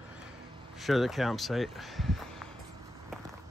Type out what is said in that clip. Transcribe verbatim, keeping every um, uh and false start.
Show the campsite.